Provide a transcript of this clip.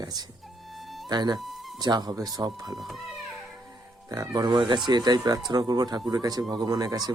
আছে, তাই না? যা হবে সব ভালো হবে। তা বড় মায়ের কাছে এটাই প্রার্থনা করবো, ঠাকুরের কাছে, ভগবানের কাছে।